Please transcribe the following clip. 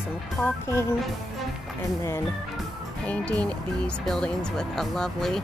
Some caulking and then painting these buildings with a lovely